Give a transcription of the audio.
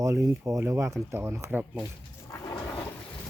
หรือไม่พอแล้วว่ากันต่อนะครับผม